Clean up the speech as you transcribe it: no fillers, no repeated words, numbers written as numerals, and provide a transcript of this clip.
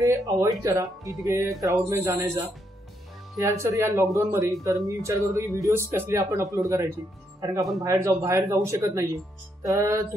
Avoid करा की तिकडे क्राऊडमध्ये जाण्याचा. या सर या लॉकडाऊनमध्ये तर मी विचार करतो की व्हिडिओज कसले आपण अपलोड करायचे, कारण का आपण बाहेर जाऊ शकत नाहीये. तर.